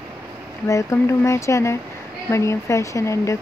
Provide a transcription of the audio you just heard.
Welcome to my channel Mariyam Fashion and.